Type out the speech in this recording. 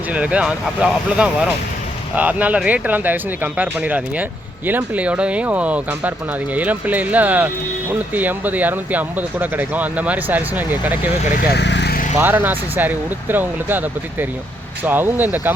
இருக்குது. அவ்வளோ தான் வரும். அதனால ரேட்டெல்லாம் தயவு செஞ்சு கம்பேர் பண்ணிடாதீங்க. இளம் பிள்ளையோடையும் கம்பேர் பண்ணாதீங்க. இளம் பிள்ளையில் 380, 250 கூட கிடைக்கும். அந்த மாதிரி சாரீஸ்லாம் இங்கே கிடைக்கவே கிடைக்காது. வாரணாசி சாரீ உடுத்துறவங்களுக்கு அதை பற்றி தெரியும். ஸோ அவங்க இந்த